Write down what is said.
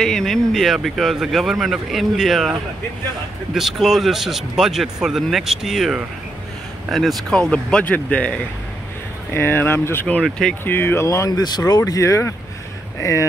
In India, because the government of India discloses its budget for the next year, and it's called the Budget Day. And I'm just going to take you along this road here. And